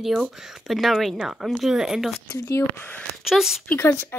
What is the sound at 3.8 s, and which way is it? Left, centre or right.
Speech, left.